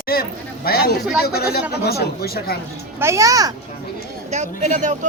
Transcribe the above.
ভাইয়া, ভিডিও করাইলে আপনি বসেন, পয়সা খান। ভাইয়া, দাও, এটা দাও তো।